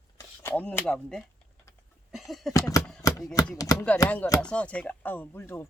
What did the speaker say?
없는가 본데. 이게 지금 분갈이 한 거라서 제가 물도.